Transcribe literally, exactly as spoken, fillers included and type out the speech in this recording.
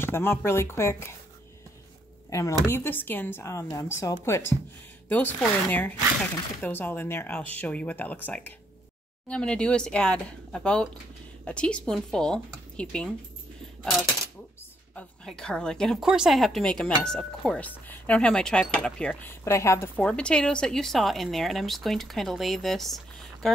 Them up really quick. And I'm gonna leave the skins on them. So I'll put those four in there. If I can fit those all in there, I'll show you what that looks like. What I'm gonna do is add about a teaspoonful heaping of, oops, of my garlic. And of course I have to make a mess, of course. I don't have my tripod up here, but I have the four potatoes that you saw in there, and I'm just going to kind of lay this garlic.